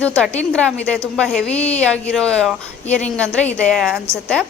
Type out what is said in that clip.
ಇದು 13 ಗ್ರಾಮ್ ಇದೆ. ತುಂಬ ಹೆವಿ ಆಗಿರೋ ಇಯರಿಂಗ್ ಅಂದರೆ ಇದೆ ಅನಿಸುತ್ತೆ.